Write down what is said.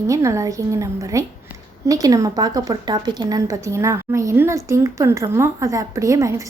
நல்லா இருக்கீங்க நம்புகிறேன். இன்றைக்கி நம்ம பார்க்க போகிற டாபிக் என்னன்னு பார்த்தீங்கன்னா, நம்ம என்ன திங்க் பண்ணுறோமோ அதை அப்படியே மேனிஃபெஸ்ட்.